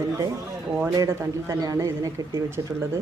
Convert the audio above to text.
അതിന്റെ ഓലയുടെ തണ്ടിൽ തന്നെയാണ് ഇതിനെ കെട്ടി വെച്ചിട്ടുള്ളത്.